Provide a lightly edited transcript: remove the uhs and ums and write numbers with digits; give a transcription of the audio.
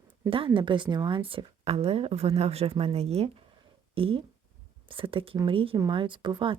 Да, не без нюансів, але вона вже в мене є, і все-таки мрії мають збуватися.